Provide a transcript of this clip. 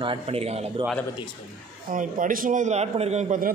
Add பண்ணியிருக்காங்களா bro, அதை பற்றி எக்ஸ்பிளைன். இப்போ அடிஷ்னலாக இதில் ஆட் பண்ணியிருக்காங்க பார்த்தீங்கன்னா.